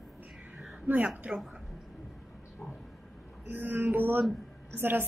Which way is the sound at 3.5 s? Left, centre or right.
Right.